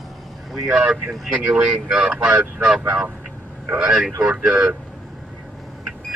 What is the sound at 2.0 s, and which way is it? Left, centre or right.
Speech, right.